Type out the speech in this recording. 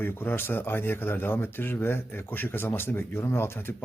Kurarsa aynaya kadar devam ettirir ve koşu kazanmasını bekliyorum ve alternatif.